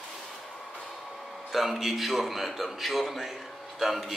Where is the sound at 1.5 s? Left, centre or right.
Centre.